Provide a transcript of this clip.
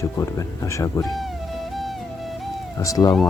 করবেন আশা করি। আসসালামু।